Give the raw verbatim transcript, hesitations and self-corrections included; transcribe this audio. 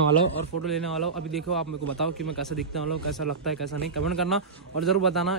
वाला हूँ और फोटो लेने वाला हूँ। अभी देखो आप मेरे को बताओ कि मैं कैसा दिखने वाला हूँ, कैसा लगता है कैसा नहीं, कमेंट करना और ज़रूर बताना।